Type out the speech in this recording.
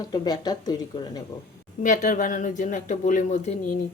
একটা ব্যাটার তৈরি করে নেব। ব্যাটার বানানোর জন্য একটা বোলের মধ্যে নিয়ে নিচ্ছি।